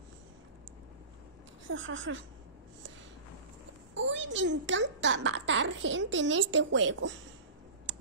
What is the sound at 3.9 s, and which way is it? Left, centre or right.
A child's voice, right.